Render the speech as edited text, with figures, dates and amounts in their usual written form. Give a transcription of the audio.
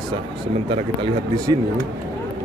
Sementara kita lihat di sini.